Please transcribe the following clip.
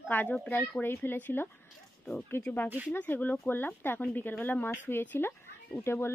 কাজও প্রায় করেই ফেলেছিল, তো কিছু বাকি ছিল সেগুলো করলাম। তো এখন বিকেলবেলা মা শুয়েছিল, উঠে বললো।